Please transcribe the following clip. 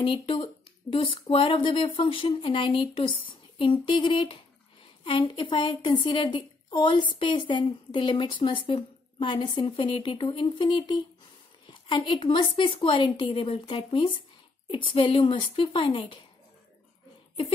I need to do square of the wave function and I need to integrate, and if I consider the all space, then the limits must be minus infinity to infinity, and it must be square integrable. That means its value must be finite. If